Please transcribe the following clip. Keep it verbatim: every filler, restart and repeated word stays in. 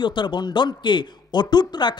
বন্টনকে অটুট রাখা।